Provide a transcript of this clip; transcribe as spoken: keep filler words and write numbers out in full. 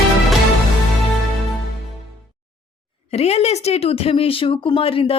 Real estate ಉದ್ಯಮಿ ಶಿವಕುಮಾರ್ರಿಂದ.